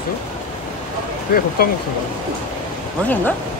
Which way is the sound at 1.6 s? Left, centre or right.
Left.